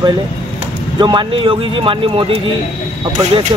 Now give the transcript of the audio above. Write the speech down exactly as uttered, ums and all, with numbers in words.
पहले जो माननीय योगी जी, माननीय मोदी जी और प्रदेश के।